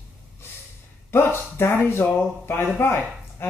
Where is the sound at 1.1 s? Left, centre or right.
Left.